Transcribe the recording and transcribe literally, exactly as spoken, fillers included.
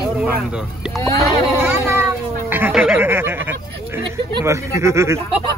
Kumbang tuh. Bagus.